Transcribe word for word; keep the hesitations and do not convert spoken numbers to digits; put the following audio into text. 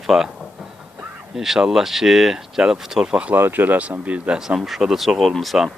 İnşallah ki, gəlib bu torpaqları görərsən bir də. Sən bu Şuşada çox olmusan.